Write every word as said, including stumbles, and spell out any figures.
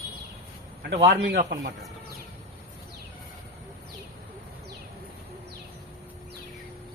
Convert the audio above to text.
అంటే warming up అనమాట.